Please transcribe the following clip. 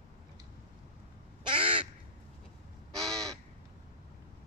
(no speech)